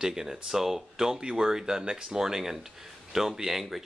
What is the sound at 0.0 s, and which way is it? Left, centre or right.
Speech, centre.